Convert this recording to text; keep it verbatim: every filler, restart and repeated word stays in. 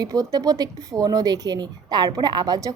পড়তে পড়তে একটু ফোনও দেখে নিই। তারপরে আবার যখন।